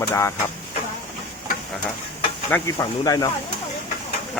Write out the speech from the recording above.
มดาครับ อ่าฮะ นั่งกินฝั่งนู้นได้เนาะ